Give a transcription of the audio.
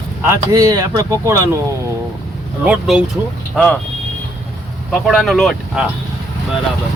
આ છે આપણે પકોડાનો લોટ દઉં છું. હા, પકોડાનો લોટ. હા. બરાબર.